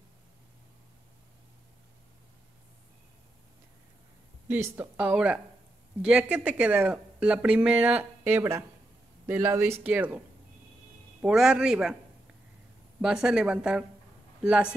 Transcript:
Listo, ahora ya que te queda la primera hebra del lado izquierdo por arriba, vas a levantar la